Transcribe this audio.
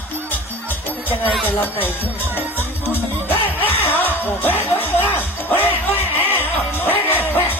ยังไงกันลำไหน